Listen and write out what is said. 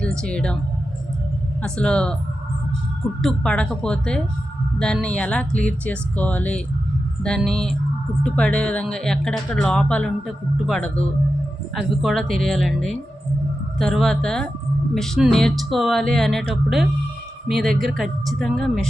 చేయడం, అసలు కుట్టు పడకపోతే దాన్ని ఎలా క్లియర్ చేసుకోవాలి, దాన్ని కుట్టు పడే విధంగా ఎక్కడెక్కడ లోపాలు ఉంటే కుట్టు పడదు, అవి కూడా తెలియాలండి. తరువాత మిషన్ నేర్చుకోవాలి అనేటప్పుడే మీ దగ్గర ఖచ్చితంగా మిషన్.